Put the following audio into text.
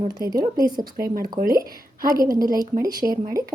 ನೋಡ್ತಾ ಇದ್ದೀರೋ please subscribe ಮಾಡ್ಕೊಳ್ಳಿ. ಹಾಗೆ ಒಂದು ಲೈಕ್ ಮಾಡಿ, ಶೇರ್ ಮಾಡಿ.